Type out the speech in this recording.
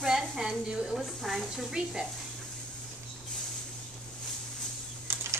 Red Hen knew it was time to reap it.